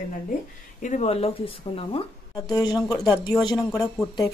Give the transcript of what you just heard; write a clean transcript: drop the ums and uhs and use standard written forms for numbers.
అండి. ఇది బౌల్లోకి తీసుకుందాము. దద్దోజనం కూడా పూర్తయి.